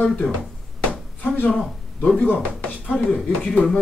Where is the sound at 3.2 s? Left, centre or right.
Centre.